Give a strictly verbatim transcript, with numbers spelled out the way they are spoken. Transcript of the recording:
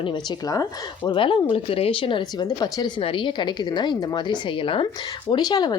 பண்ணி வச்சுக்கலாம். ஒரு வேளை உங்களுக்கு ரேஷன் அரிசி வந்து பச்சரிசி நிறைய கிடைக்குதுன்னா இந்த மாதிரி செய்யலாம். ஒடிஷாவில்.